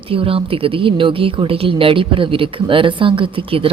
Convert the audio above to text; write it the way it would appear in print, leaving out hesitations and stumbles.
21ஆம் தேதி நுகேகொடையில் நடைபெறவிருக்கும் அரசாங்கத்துக்கு எதிராக.